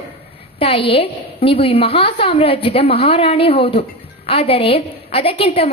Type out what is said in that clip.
ತಾಯಿಯೇ, ನೀವು ಈ ಮಹಾ ಸಾಮ್ರಾಜ್ಯದ ಮಹಾರಾಣಿ ಹೌದು, ಆದರೆ ಅದಕ್ಕಿಂತ.